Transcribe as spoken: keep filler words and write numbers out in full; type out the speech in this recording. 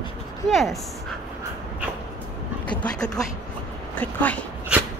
Yes. Good boy, good boy. Good boy.